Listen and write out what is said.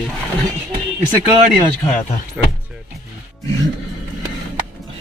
इसने कार्ड ही आज खाया था। अच्छा।